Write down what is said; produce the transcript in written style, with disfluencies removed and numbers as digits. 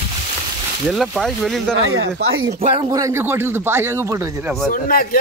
எல்லாம் பாய்க்கு வெளியில தானே. பாய் பழம் பூரா எங்கே போட்டு, பாய் எங்கே போட்டு வச்சிருக்கேன்.